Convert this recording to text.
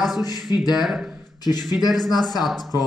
Razu świder, czy świder z nasadką.